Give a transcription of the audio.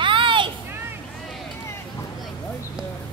Nice.